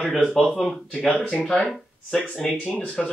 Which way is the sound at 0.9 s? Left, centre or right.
Left.